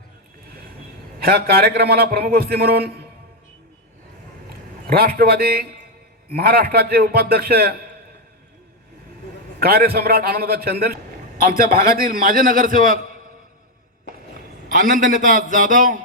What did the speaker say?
ह्या कार्यक्रमाला प्रमुख उपस्थिती म्हणून राष्ट्रवादी महाराष्ट्राचे उपाध्यक्ष कार्यसम्राट आनंददा चंदन, आमच्या भागातील माजी नगरसेवक आनंद नेता जाधव.